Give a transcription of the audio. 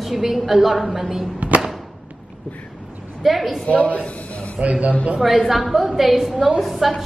Achieving a lot of money. There is no For example? For example, there is no such